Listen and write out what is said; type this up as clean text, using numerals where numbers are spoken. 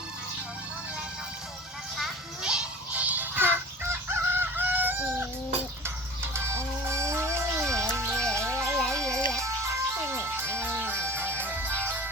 ของนุ่นและน้องภูมินะคะ ค่ะ